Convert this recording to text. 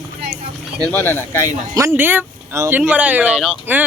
เห็นว่านั่นน่ะไก่น่ะ มันดิบ เอา กินบ่ได้หรอก เนาะ